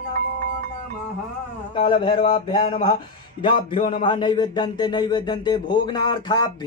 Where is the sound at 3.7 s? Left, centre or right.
Centre.